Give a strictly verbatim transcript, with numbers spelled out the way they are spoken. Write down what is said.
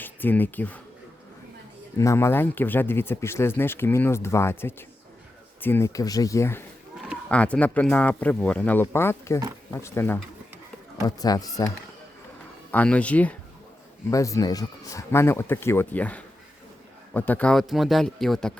Цінників. На маленькі вже, дивіться, пішли знижки мінус двадцять. Цінники вже є. А, це на, на прибори, на лопатки, бачите, на оце все. А ножі без знижок. У мене отакі от є. Отака от модель і отака.